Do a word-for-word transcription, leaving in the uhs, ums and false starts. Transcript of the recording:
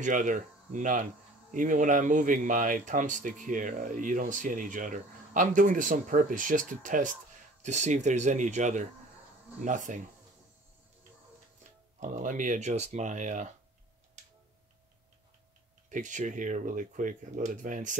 Judder, none. Even when I'm moving my thumbstick here, uh, you don't see any judder. I'm doing this on purpose just to test to see if there's any judder. Nothing. Hold on, let me adjust my uh, picture here really quick. I go to advanced.